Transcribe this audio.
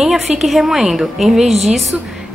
Nem a fique remoendo. Em vez disso,